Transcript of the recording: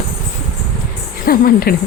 മണ്ടണ്.